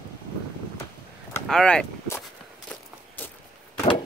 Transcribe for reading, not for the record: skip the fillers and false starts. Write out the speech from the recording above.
All right.